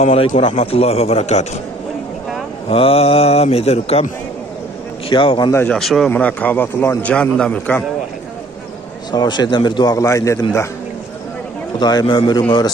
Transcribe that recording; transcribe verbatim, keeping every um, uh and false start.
Алейкум рахматуллахи ва баракатух. А, Медер укам. Кияу кандай, жакшы, мына Кабатулланын жанында укам. Сага ошол жерден бир дуа кылайын дедим да. Кудайым өмүрүңө.